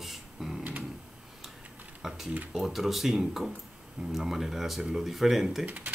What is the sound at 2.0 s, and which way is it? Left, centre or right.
Speech, centre.